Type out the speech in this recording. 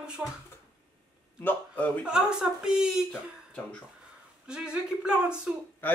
Mouchoir. Non, oui. Oh, ça pique. Tiens, tiens, mouchoir. J'ai les yeux qui pleurent en dessous.